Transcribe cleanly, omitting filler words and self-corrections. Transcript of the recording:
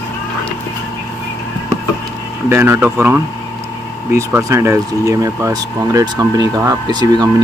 डेनोटोफेरॉन 20% SG। ये मेरे पास congrats company का, आप किसी भी कंपनी।